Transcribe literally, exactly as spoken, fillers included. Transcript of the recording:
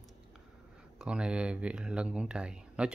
Con này lưng cũng trầy. Nói.